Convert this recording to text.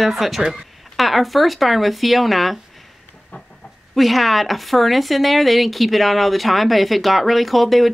That's not true. At our first barn with Fiona, we had a furnace in there. They didn't keep it on all the time, but if it got really cold, they would